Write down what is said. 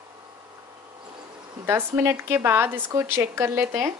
10 minute के बाद इसको चेक कर लेते हैं।